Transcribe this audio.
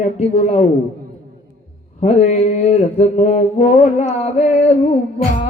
પ્રેમથી બોલાવું. હરે રત્નો બોલાવે રૂપા.